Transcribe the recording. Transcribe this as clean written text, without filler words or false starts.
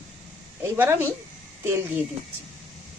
এইবার আমি তেল দিয়ে দিচ্ছি।